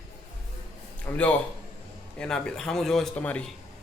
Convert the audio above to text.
આમ જો, એના સામું જોવો છે તમારી.